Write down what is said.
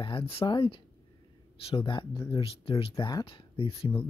Bad side. So that there's that. They seem.